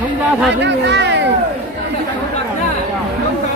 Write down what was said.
Không ra thật.